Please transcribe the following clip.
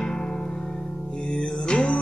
И